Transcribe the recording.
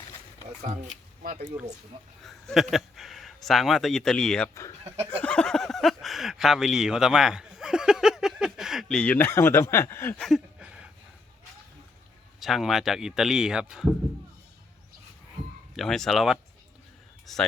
สั่งมาแต่ยุโรปเนาะ สร้างมาแต่อิตาลีครับ ข้ามไปหลีหัวตะมา หลีอยู่หน้าหัวตะมา ช่างมาจากอิตาลีครับ เดี๋ยวให้สารวัตรใส่